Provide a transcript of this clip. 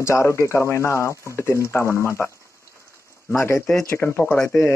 మంచి ఆరోగ్యకరమైన ఫుడ్ తింటామన్నమాట. నాకైతే చికెన్ పకోడా అయితే.